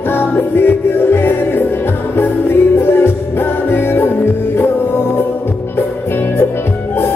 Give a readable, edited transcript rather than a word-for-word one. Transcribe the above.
I'm legal and I'm an Englishman in New York.